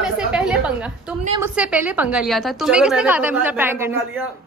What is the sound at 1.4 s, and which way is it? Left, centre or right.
A woman's voice, centre.